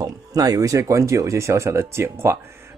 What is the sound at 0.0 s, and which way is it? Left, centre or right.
A man's voice, right.